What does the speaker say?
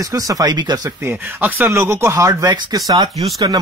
इसको सफाई भी कर सकते हैं। अक्सर लोगों को हार्ड वैक्स के साथ यूज करना।